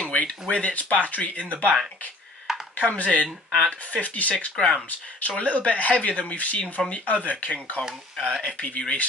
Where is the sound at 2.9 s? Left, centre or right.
Left.